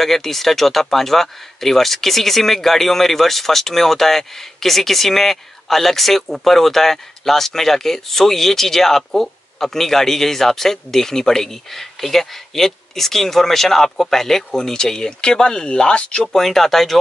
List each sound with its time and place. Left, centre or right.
0.0 s speech: centre
14.5 s speech: left
16.4 s speech: centre